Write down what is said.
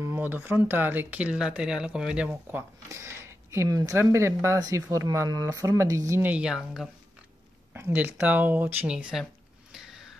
Modo frontale che laterale, come vediamo qua. Entrambe le basi formano la forma di yin e yang del Tao cinese.